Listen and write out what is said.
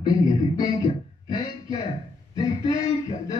Pinke, tikpinkia. Kenke? Tikpinkia.